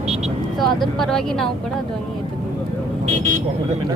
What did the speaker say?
So ಅದ್ರ ಪರವಾಗಿ ನಾವು ಕೂಡ ಧ್ವನಿ ಎತ್ತಿದ್ವಿ.